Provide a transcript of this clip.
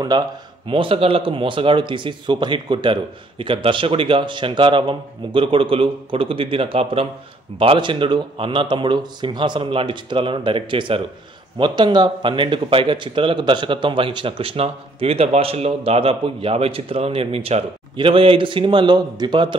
మోసగాళ్లకు మోసగాడు తీసి super hit కొట్టారు. ఇక దర్శకుడిగా శంఖారావం, ముగ్గురు కొడుకులు, కొడుకు దిద్దిన కాపురం, బాలచంద్రుడు, అన్నా తమ్ముడు, సింహాసనం లాంటి చిత్రాలను డైరెక్ట్ చేశారు. మొత్తంగా 12కు పైగా చిత్రాలకు దర్శకత్వం వహించిన కృష్ణ వివిధ భాషల్లో దాదాపు 50 చిత్రాలను నిర్మించారు. 25 సినిమాల్లో ద్విపాత్ర.